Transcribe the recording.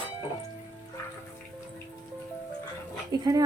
এখানে।